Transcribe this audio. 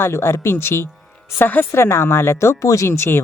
అర్పించి సహస్రనామాలతో పూజించేవారు.